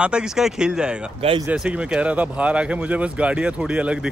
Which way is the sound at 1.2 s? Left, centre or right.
Centre.